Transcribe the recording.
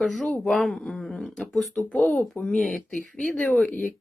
Покажу вам поступово по мірі тих відео,